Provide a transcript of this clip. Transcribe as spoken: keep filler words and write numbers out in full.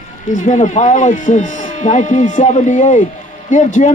He's been a pilot since nineteen seventy-eight. Give Jim